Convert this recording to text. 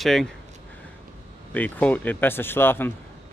The quote, "Besser schlafen